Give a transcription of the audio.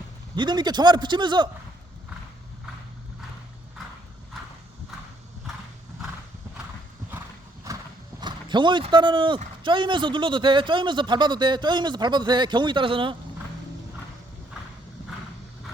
리듬 있게 종아리 붙이면서. 경우에 따라는 쪼이면서 눌러도 돼. 쪼이면서 밟아도 돼. 쪼이면서 밟아도 돼. 경우에 따라서는.